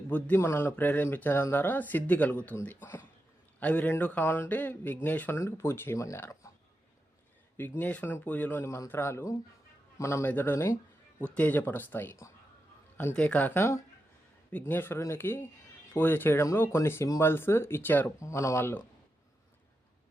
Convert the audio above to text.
బుద్ధి మనల్ని ప్రేరేపించడం ద్వారా సిద్ధి కలుగుతుంది. అవి రెండు కావాలంటే విఘ్నేశ్వరునికి పూజ చేయమన్నారు. విఘ్నేశ్వరుని పూజలోని మంత్రాలు మన మెదడుని ఉత్తేజపరుస్తాయి. అంతేకాక విఘ్నేశ్వరునికి పూజ చేయడంలో కొన్ని సింబల్స్ ఇచ్చారు మన వాళ్ళు.